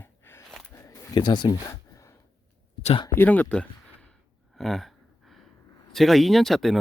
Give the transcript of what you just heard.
괜찮습니다. 자, 이런 것들. 제가 2년차 때는.